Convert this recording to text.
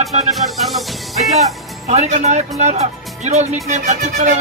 మాట్లాడినటువంటి తరుణం. అయ్యా స్థానిక నాయకులారా, ఈ రోజు మీకు మేము కనిపిస్తలేము.